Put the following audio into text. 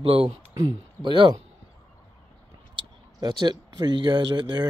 Blow. But yeah, that's it for you guys right there.